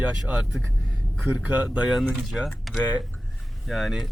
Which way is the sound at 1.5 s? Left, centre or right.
Right.